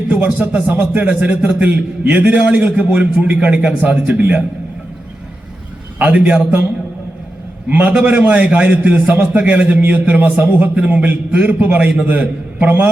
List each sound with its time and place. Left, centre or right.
0.3 s speech: centre
0.7 s a man's voice: right
6.0 s a man's voice: right
7.7 s a man's voice: right